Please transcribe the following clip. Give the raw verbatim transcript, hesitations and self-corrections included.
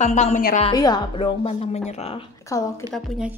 Pantang menyerah. Iya dong, pantang menyerah. Kalau kita punya.